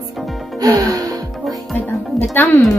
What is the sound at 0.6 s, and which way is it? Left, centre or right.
Music, right.